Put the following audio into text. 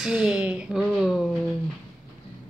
Ih. Oh.